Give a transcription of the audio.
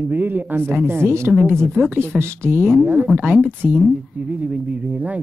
Ist eine Sicht, und wenn wir sie wirklich verstehen und einbeziehen,